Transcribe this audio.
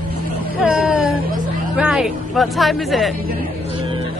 Right, what time is it?